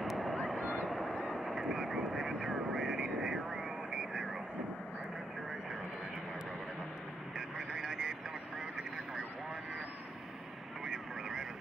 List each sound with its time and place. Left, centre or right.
0.0 s a sound: centre
0.6 s a sound: right
0.8 s honk: centre
1.1 s vehicle: centre
7.3 s vehicle: centre
10.9 s vehicle: centre